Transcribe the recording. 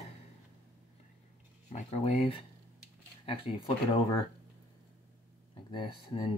Microwave. Actually, you flip it over like this, and then